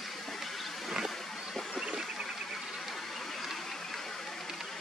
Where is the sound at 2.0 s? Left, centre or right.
Centre.